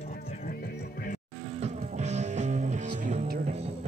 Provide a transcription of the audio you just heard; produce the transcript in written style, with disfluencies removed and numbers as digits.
Up there. Spewing dirty.